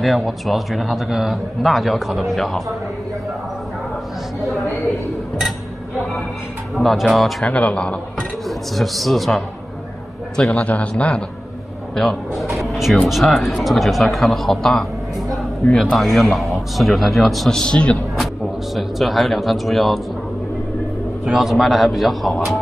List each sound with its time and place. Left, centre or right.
0.0 s a man's voice: centre
6.8 s a man's voice: centre
7.4 s a man's voice: centre
8.5 s a man's voice: centre
10.5 s a man's voice: left
11.9 s a man's voice: centre
18.8 s a man's voice: centre
21.3 s a man's voice: centre